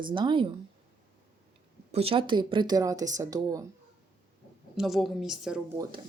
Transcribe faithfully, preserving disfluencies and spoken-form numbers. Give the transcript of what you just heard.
Знаю, почати притиратися до нового місця роботи.